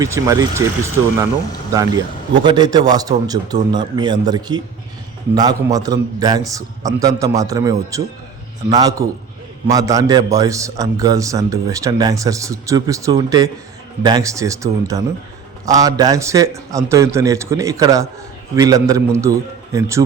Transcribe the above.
ఇచ్చి మరీ చేపిస్తూ ఉన్నాను దాండియా. ఒకటైతే వాస్తవం చెప్తూ ఉన్నా మీ అందరికీ, నాకు మాత్రం డ్యాన్స్ అంతంత మాత్రమే వచ్చు. నాకు మా Dandiya boys and girls and western dancers చూపిస్తూ ఉంటే డ్యాన్స్ చేస్తూ ఉంటాను. ఆ డ్యాన్సే అంతో ఇంతో నేర్చుకుని ఇక్కడ వీళ్ళందరి ముందు నేను.